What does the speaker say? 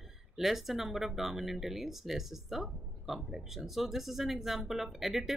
Less the number of dominant alleles, less is the complexion. So this is an example of additive